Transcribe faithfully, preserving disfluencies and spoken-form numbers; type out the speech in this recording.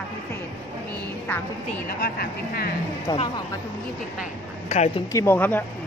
พิเศษมี สามสิบสี่ แล้วก็ สามสิบห้า ครับ ข้าวหอมปทุม ยี่สิบแปดค่ะ ขายถึงกี่โมงครับเนี่ย?